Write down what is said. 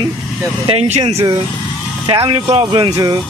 Tensions, family problems.